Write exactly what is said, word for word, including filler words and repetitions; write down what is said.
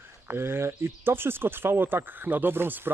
E, I to wszystko trwało tak na dobrą sprawę.